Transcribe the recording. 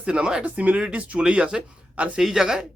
Cinema, একটা similarities চলেই আসে। আর সেই জায়গায়